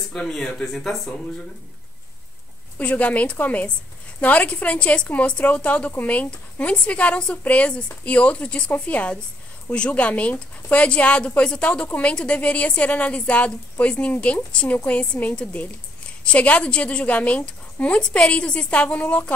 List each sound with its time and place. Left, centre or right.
0.2 s speech: centre
2.8 s a woman's voice: centre